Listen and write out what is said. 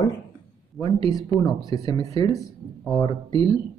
1 teaspoon of sesame seeds or til.